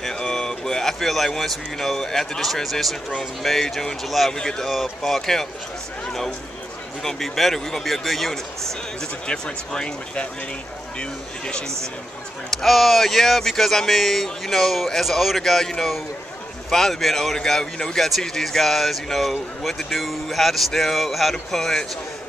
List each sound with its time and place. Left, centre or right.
0.0 s speech: centre
4.3 s speech: centre
4.6 s speech: centre
7.0 s speech: centre
9.3 s speech: centre
12.4 s speech: centre